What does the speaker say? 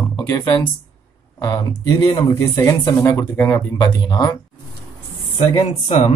Okay friends, இதுலேயே நம்மளுக்கு second sum என்ன கொடுத்துருக்காங்க அப்படின்னு பார்த்தீங்கன்னா, செகண்ட் சம்.